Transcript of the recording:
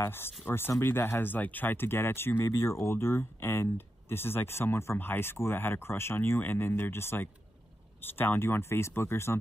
Or somebody that has like tried to get at you. Maybe you're older and this is like someone from high school that had a crush on you, and then they're just like found you on Facebook or something.